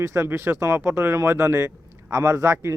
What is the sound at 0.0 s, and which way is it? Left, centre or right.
Speech, right.